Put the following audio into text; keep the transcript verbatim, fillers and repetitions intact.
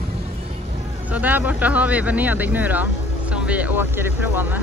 Så där borta har vi Venedig nu då, som vi åker ifrån.